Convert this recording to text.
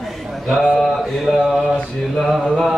La ilaha illallah.